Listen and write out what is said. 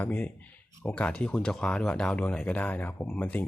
มีโอกาสที่คุณจะคว้าดาวดวงไหนก็ได้นะครับผมมันสิ่ง